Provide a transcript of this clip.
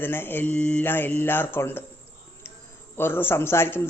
എല്ലാം എല്ലാവർക്കും ഉണ്ട്. ഓരോ സംസാരിക്കുമ്പോൾ.